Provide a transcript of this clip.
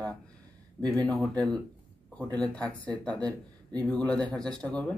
বিভিন্ন হোটেলে থাকছে তাদের রিভিউগুলো দেখার চেষ্টা করবেন।